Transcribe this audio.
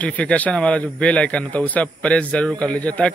Notification हमारा जो bell icon होता है उसे आप प्रेस जरूर कर लीजिए, ताकि।